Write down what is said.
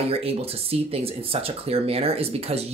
You're able to see things in such a clear manner is because